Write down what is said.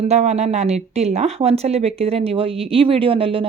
ಬೃಂದಾವನ ನಾನು ಇಟ್ಟಿಲ್ಲ. ಒಂದ್ಸಲಿ ಬೇಕಿದ್ರೆ ನೀವು ಈ ವಿಡಿಯೋನಲ್ಲೂ.